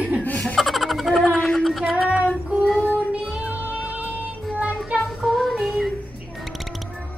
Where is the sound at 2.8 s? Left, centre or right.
Right.